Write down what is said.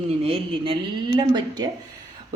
എല്ലിനെല്ലാം പറ്റിയ.